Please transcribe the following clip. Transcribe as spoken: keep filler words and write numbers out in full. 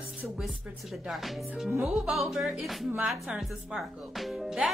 To whisper to the darkness, move over, it's my turn to sparkle. That